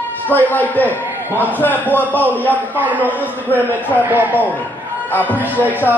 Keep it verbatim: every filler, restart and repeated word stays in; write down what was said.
Straight like that. I'm Trap Boy Bowler. Y'all can follow me on Instagram at Trap Boy Bowler. I appreciate y'all.